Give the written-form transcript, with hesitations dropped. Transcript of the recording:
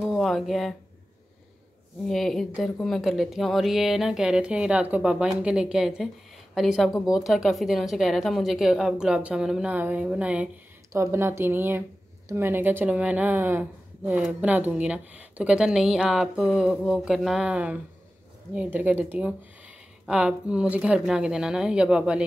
वो आ गया है, ये इधर को मैं कर लेती हूँ। और ये ना कह रहे थे रात को बाबा इनके लेके आए थे, अली साहब को बहुत था, काफ़ी दिनों से कह रहा था मुझे कि आप गुलाब जामुन बनाएं, तो आप बनाती नहीं हैं। तो मैंने कहा चलो मैं ना बना दूँगी ना। तो कहता नहीं आप वो करना, ये इधर कर देती हूँ, आप मुझे घर बना के देना ना या बाबा ले।